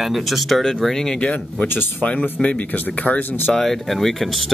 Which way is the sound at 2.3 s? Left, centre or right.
Left.